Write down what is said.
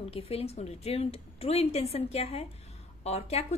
उनकी फीलिंग्स, उनकी true intention क्या है और क्या कुछ।